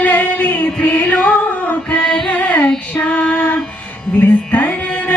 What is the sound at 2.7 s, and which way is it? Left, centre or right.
Female singing, centre.